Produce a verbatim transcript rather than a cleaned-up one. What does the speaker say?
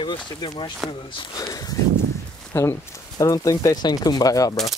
They roasted their marshmallows. I don't, I don't think they sing Kumbaya, bro.